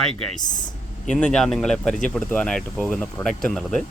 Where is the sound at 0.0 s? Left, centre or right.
Centre.